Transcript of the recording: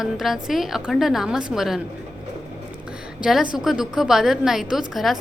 मंत्राचे अखंड नामस्मरण. ज्याला सुख दुःख बाधत नाही तोच खरा.